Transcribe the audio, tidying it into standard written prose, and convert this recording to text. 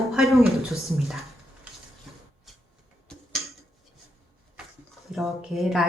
활용해도 좋습니다. 이렇게.